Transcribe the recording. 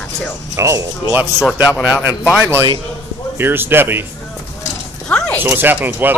Too. Oh, we'll have to sort that one out. And finally, here's Debbie. Hi. So what's happening with weather?